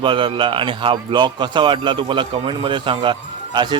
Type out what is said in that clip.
बाजारला. आणि हा ब्लॉग कसा वाटला तुम्हाला कमेंटमध्ये सांगा. असेच.